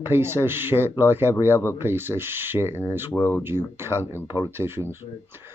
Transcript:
Piece of shit like every other piece of shit in this world, you cunting politicians.